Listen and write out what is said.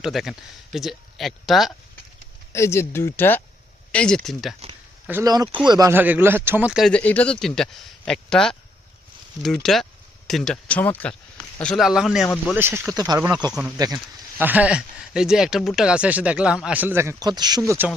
দেখেন, এই যে একটা, এই যে দুইটা, এই যে তিনটা। আসলে অনেক খুবই ভালো লাগে এগুলো, চমৎকার। এই যে এইটা তো তিনটা, একটা, দুইটা, তিনটা, চমৎকার। আসলে আল্লাহর নিয়ামত বলে শেষ করতে পারবো না কখনো। দেখেন, এই যে একটা ভুট্টা গাছে এসে দেখলাম, আসলে দেখেন কত সুন্দর চমৎকার।